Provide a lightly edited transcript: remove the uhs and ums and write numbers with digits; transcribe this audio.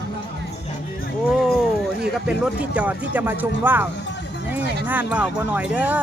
โอ้ นี่ก็เป็นรถที่จอดที่จะมาชมว่าว นี่งานว่าวบ่หน่อยเด้อ